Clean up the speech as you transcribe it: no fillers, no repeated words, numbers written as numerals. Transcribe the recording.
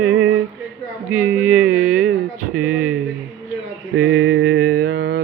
গিয়েছে।